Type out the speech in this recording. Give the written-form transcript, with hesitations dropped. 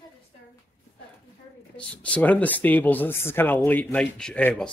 So we're in the stables, and this is kind of late night, well,